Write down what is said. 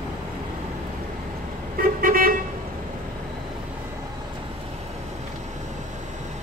(no speech)